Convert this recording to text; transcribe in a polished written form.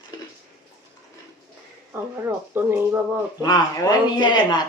আমার রক্ত নেই বাবা অত। হ্যাঁ, এবার নিয়ে রে মা।